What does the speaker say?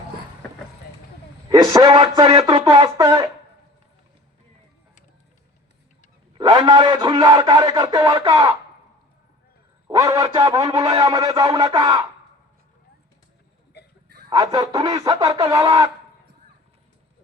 हे शेवटचं नेतृत्व असतंय. लढणारे झुंजार कार्यकर्ते वळका, वरवरच्या भूलभुलयामध्ये जाऊ नका. आज जर तुम्ही सतर्क झालात.